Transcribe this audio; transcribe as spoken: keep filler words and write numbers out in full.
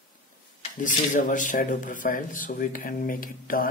This is our shadow profile, so we can make it dark.